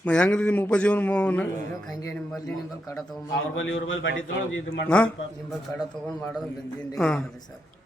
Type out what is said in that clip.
ಹೆಂಗ್ರಿ ನಿಮ್ಮ ಉಪಜೀವನ? ಹಂಗೆ ನಿಂಬಲ್ಲಿ ಕಡ ತೊಗೊಂಡ್ ಅವ್ರ ಬಲ್ಲಿ ಇವ್ರ ಬಲ್ಲಿ ಬಡ್ಡಿ ತೊಗೊಂಡು ಇದು ಮಾಡ್ತಾರೆ. ನಿಂಬಲ್ಲಿ ಕಡ ತೊಗೊಂಡು ಮಾಡೋದು ಬಿದ್ದಿಂದ ಸರ್.